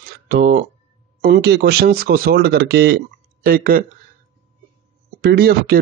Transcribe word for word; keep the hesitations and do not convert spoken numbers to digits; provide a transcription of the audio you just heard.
तो उनके क्वेश्चंस को सोल्व करके एक P D F के।